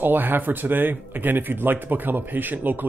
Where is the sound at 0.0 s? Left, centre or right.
Right.